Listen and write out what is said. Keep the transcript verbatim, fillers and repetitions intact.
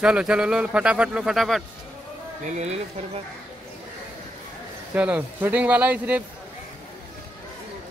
चलो चलो लो फटाफट लो फटाफट ले लो ले लो फटाफट। चलो शूटिंग वाला ही सिर्फ।